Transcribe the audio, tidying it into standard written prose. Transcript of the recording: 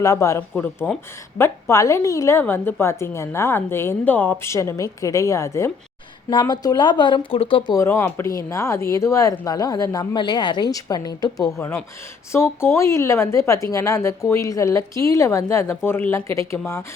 துலாபாரம் கொடுப்போம். பட் பழனியில் வந்து பார்த்திங்கன்னா அந்த எந்த ஆப்ஷனுமே கிடையாது. நாம் துலாபாரம் கொடுக்க போகிறோம் அப்படின்னா அது எதுவாக இருந்தாலும் அதை நம்மளே அரேஞ்ச் பண்ணிட்டு போகணும். ஸோ கோயிலில் வந்து பார்த்திங்கன்னா அந்த கோயில்களில் கீழே வந்து அந்த பொருள்லாம் கிடைக்குமா?